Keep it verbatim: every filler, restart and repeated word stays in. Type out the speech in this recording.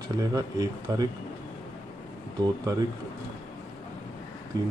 चलेगा, एक तारीख, दो तारीख, तीन।